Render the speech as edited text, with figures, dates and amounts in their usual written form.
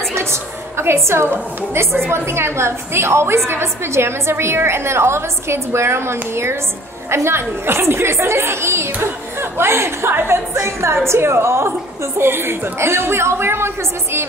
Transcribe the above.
Which, okay, so this is one thing I love. They always give us pajamas every year, and then all of us kids wear them on New Year's. I'm not New Year's, Christmas Eve. What? I've been saying that too all this whole season. And then we all wear them on Christmas Eve.